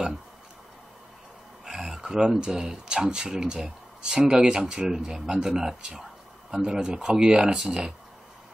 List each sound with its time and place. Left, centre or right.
1.6 s speech: centre